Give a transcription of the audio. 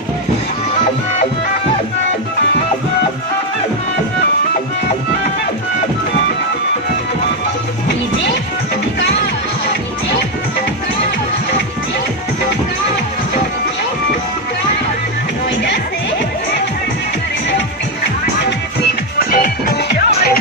DJ Vikas, DJ Vikas, DJ Vikas, Noida से।